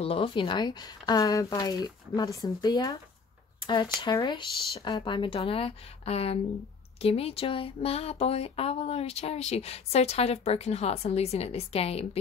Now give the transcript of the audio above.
Love, you know, by Madison Beer. Cherish by Madonna. Give me joy, my boy, I will always cherish you. So tired of broken hearts and losing at this game.